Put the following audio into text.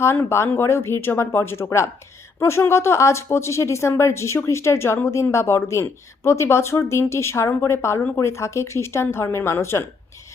বানগড়েও ভিড় জমান পর্যটকরা। প্রসঙ্গত, আজ 25শে ডিসেম্বর যীশু খ্রিস্টের জন্মদিন বা বড়দিন। প্রতি বছর দিনটি সাড়ম্বরে পালন করে থাকে খ্রিস্টান ধর্মের মানুষজন।